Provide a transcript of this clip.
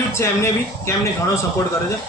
છે એમને બી કે એમને ઘણો સપોર્ટ કર્યો છે.